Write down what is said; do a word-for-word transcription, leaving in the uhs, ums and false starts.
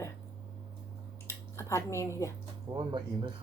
ข้าวผัดหมี่นี่เด้อ โอ้ยมาอิ่มเลย